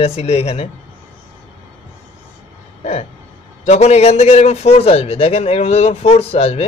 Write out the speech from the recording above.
ছিল এখানে, হ্যাঁ, যখন এখান থেকে এরকম ফোর্স আসবে, দেখেন এরকম যখন ফোর্স আসবে।